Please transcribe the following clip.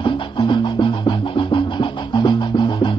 (no speech)